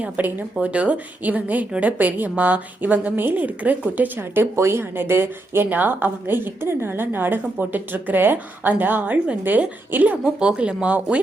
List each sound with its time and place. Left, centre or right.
0.0 s a woman's voice: right